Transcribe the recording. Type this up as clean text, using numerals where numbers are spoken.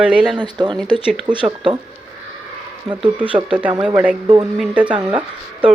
तळलेला नसतो आणि तो चिटकू शकतो, मग तुटू शकतो. त्यामुळे वडा एक 2 मिनटं चांगला तळून.